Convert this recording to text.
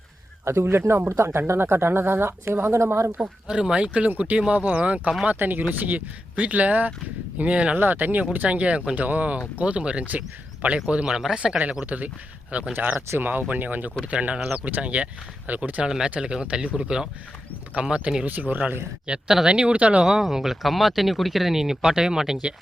அது உள்ளட்டுனா அப்படி தான் டண்டனாக்கா டண்டா தான். சரி வாங்க நம்ம ஆரம்பிப்போம். ஆறு மைக்கிளும் குட்டியுமாவும் கம்மா தண்ணிக்கு ருசிக்கு வீட்டில் இவன் நல்லா தண்ணியை குடித்தாங்க. கொஞ்சம் கோதுமை இருந்துச்சு, பழைய கோதுமை நம்ம ரேஷன் கடையில் கொடுத்தது. அதை கொஞ்சம் அரைச்சி மாவு பண்ணி கொஞ்சம் கொடுத்து ரெண்டு நாள் நல்லா குடித்தாங்க. அது குடிச்சனால மேய்ச்சலுக்கு தள்ளி கொடுக்குறோம். இப்போ கம்மா தண்ணி ருசிக்கு ஒரு நாள் எத்தனை தண்ணி குடித்தாலும் உங்களுக்கு கம்மா தண்ணி குடிக்கிறத நீ நிப்பாட்டவே மாட்டேங்க.